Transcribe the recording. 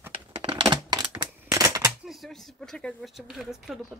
Jeszcze musisz poczekać, bo jeszcze muszę to z przodu.